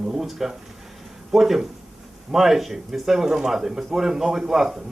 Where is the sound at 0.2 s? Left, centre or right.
Centre.